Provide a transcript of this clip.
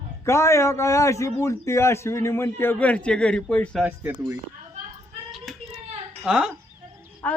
काय हो काय अशी बोलते अश्विनी, म्हणते घरचे घरी पैसा असतात वय. आ?